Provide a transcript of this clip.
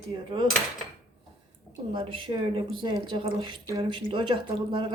Diyoruz. Bunları şöyle güzelce karıştırıyorum. Şimdi ocakta bunları.